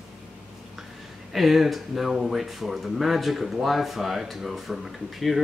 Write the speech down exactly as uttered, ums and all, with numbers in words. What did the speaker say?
And now we'll wait for the magic of Wi-Fi to go from a computer.